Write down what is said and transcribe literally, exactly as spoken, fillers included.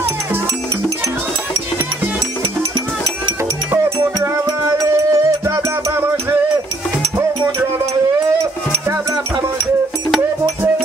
Au bon travail, table à pas manger. Au bon travail, table à pas manger. Au bon.